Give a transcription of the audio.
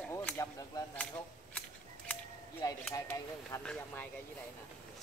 Ủa, dâm được lên nè anh Phúc. Dưới đây được hai cây, cái Thanh nó dâm hai cây dưới đây nè.